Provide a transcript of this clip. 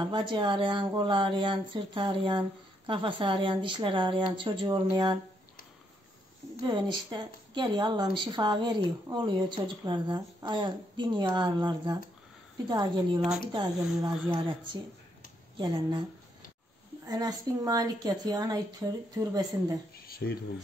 Bacağı ağrıyan, kol ağrıyan, sırt ağrıyan, kafası ağrıyan, dişler ağrıyan, çocuğu olmayan. Böyle işte geliyor, Allah'ım şifa veriyor. Oluyor çocuklarda. Ayak diniyor ağrılarda. Bir daha geliyorlar, bir daha geliyorlar ziyaretçi gelenler. Enes bin Malik yatıyor ana türbesinde. Şehit oldu.